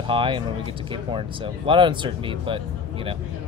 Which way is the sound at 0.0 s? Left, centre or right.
Centre.